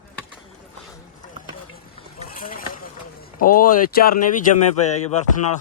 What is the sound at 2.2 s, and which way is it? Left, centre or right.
Vehicle, left.